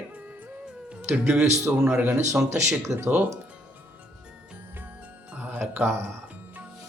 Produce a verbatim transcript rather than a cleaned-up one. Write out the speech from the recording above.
తెడ్లు వేస్తూ ఉన్నారు. కానీ సొంత శక్తితో ఆ యొక్క.